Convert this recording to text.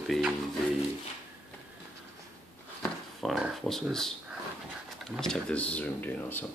Be the final forces. I must have this zoomed in or something.